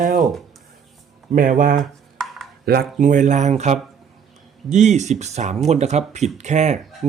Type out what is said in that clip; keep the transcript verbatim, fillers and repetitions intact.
ว แม่ว่า หลักหน่วยลางครับ ยี่สิบสาม งวดนะครับ ผิดแค่